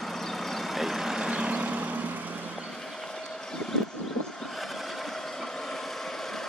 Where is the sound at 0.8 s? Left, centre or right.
Centre.